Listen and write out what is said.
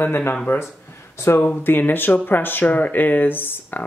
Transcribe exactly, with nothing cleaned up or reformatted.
In the numbers. So the initial pressure is